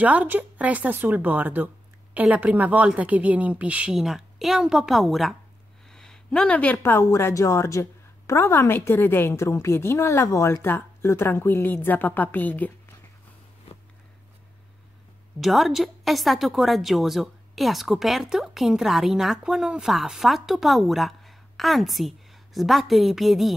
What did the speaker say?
George resta sul bordo. È la prima volta che viene in piscina e ha un po' paura. Non aver paura, George. Prova a mettere dentro un piedino alla volta, lo tranquillizza Papà Pig. George è stato coraggioso e ha scoperto che entrare in acqua non fa affatto paura. Anzi, sbattere i piedini.